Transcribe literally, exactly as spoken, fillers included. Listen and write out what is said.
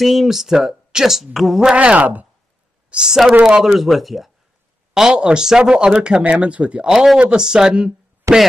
Seems to just grab several others with you. All or several other commandments with you. All of a sudden, bam.